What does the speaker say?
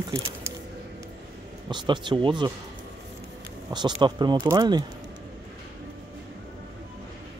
Оставьте отзыв. А состав прям натуральный?